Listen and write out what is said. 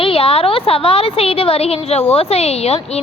யாரோ சவாரி செய்து வருகின்ற ஓசையையும்.